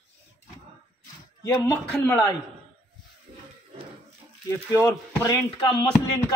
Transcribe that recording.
ये मक्खन मलाई, ये प्योर प्रिंट का मसलिन का।